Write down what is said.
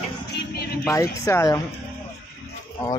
Bike से आया हूँ। और।